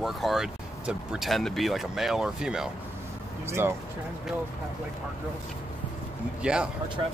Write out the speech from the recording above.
Work hard to pretend to be like a male or a female. Do you think trans girls have like art girls? Yeah. Are trans